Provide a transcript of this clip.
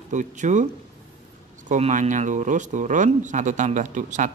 7, komanya lurus turun, 1 tambah 1.